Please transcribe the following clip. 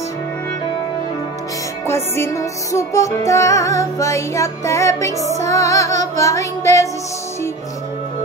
Quase não suportava e até pensava em desistir.